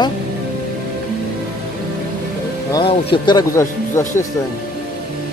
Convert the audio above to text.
Учебкара гузаштестаем.